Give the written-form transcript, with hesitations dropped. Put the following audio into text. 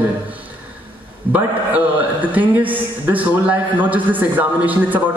But the thing is, this whole life, not just this examination, it's about